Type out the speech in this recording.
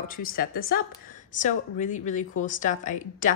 To set this up. So really, really cool stuff. I definitely